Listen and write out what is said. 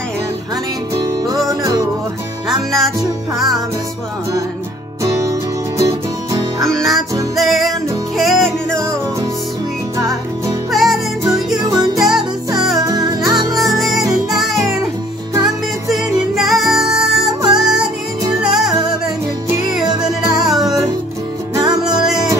Honey, oh no, I'm not your promised one. I'm not your land of Canaan, oh sweetheart, waiting for you under the sun. I'm lonely and dying, I'm missing you now. I'm wanting your love and you're giving it out. And I'm lonely.